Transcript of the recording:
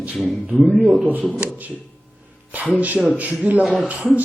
지금 눈이 어두워서 그렇지. 당신을 죽이려고 한.